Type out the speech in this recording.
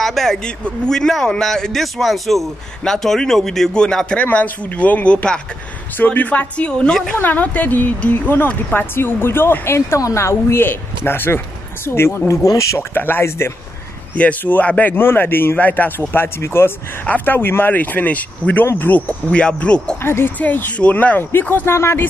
Abeg, we now na this one so na Torino we dey go, na 3 months food we wan go pack. So for the party o, no, una no tell the owner of the party o, we go just enter una where. Na so, we wan shocktalize them. Yes, so abeg, mona dey invite us for party because after we marriage finish, we don broke, we are broke. I dey tell you. So now, because na the